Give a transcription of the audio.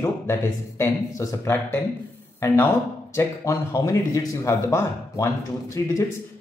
That is 10. So subtract 10. And now check on how many digits you have the bar. 1, 2, 3 digits.